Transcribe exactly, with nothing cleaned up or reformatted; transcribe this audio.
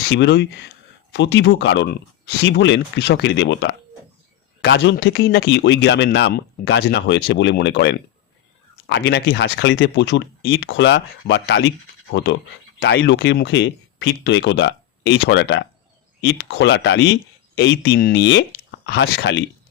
শিবেরই প্রতিভ, কারণ শিব হলেন কৃষকের দেবতা। গাজন থেকেই নাকি ওই গ্রামের নাম গাজনা হয়েছে বলে মনে করেন। আগে নাকি হাঁসখালিতে প্রচুর ইট খোলা বা টালি হতো, তাই লোকের মুখে ফিরত একদা এই ছড়াটা, ইট খোলা টালি এই তিন নিয়ে হাঁসখালি।